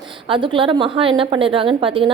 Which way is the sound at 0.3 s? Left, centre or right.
Right.